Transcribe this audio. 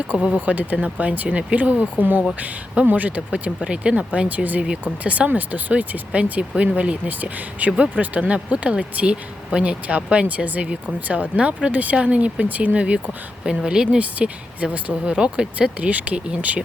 Ви виходите на пенсію на пільгових умовах, ви можете потім перейти на пенсію за віком. Це саме стосується і пенсії по інвалідності, щоб ви просто не путали ці поняття. Пенсія за віком – це одна при досягненні пенсійного віку, по інвалідності і за вислугою року – це трішки інші.